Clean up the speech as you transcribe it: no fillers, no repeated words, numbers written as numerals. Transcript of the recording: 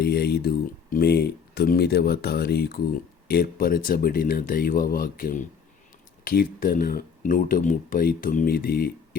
5 మే 9వ తారీఖు ఏర్పరచబడిన దైవవాక్యం కీర్తన 139.